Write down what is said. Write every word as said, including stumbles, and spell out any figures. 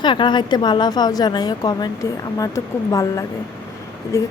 কাঁকড়া খাইতে ভালো পাও জানাইও কমেন্টে, আমার তো খুব ভালো লাগে। এদিকে।